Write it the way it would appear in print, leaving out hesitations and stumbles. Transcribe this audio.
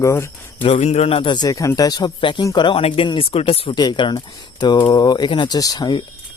রবীন্দ্রনাথ আছে এখানটায়, সব প্যাকিং করা। অনেকদিন স্কুলটা ছুটি এই কারণে। তো এখানে হচ্ছে স্বামী।